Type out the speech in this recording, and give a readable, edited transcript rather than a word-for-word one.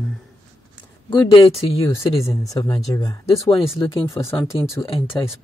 Good day to you, citizens of Nigeria. This one is looking for something to enter his.